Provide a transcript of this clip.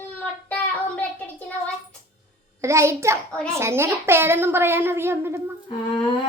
മുട്ട ഓംലെറ്റ് അടിക്കുന്ന പോലെ. ഒരു ഐറ്റം. ഒരു ശനിയൊക്കെ പേരൊന്നും പറയാനറിയാൻ മേലമ്മ. ആ.